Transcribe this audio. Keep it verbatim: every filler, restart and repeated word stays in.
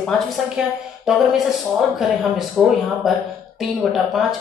पांचवी संख्या है। तो अगर हम इसे सॉल्व करें, हम इसको यहाँ पर तीन बटा पाँच।